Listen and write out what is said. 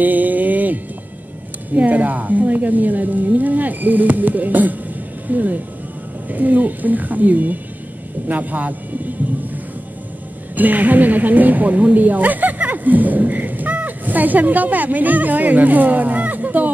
มีกระดาษ ทำไมแกมีอะไรตรงนี้ไม่ใช่ไม่ใช่ดูดูดูตัวเองนี่อะไร ไม่รู้เป็นคัน หิว นาพัฒ แม่ทำอย่างกับฉันมีขนคนเดียว แต่ฉันก็แบบไม่ได้เยอะอย่างเธอนะ